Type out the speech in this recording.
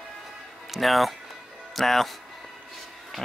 No. No.